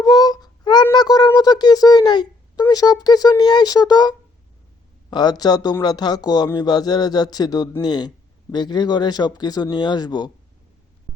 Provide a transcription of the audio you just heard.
রান্না করার মতো কিছুই নাই, তুমি সব কিছু নিয়ে আইসো তো। আচ্ছা তোমরা থাকো, আমি বাজারে যাচ্ছি দুধ নিয়ে, বিক্রি করে সব কিছু নিয়ে আসবো।